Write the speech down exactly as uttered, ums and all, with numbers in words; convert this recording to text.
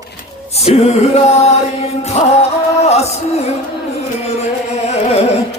쓰라린 가슴에.